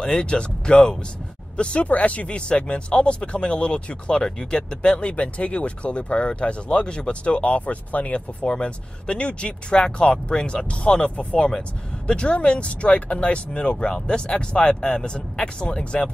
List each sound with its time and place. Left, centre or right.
0.0 s speech: left